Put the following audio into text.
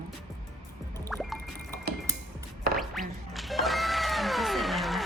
อ่ะ มันก็เสร็จแล้วนะคะ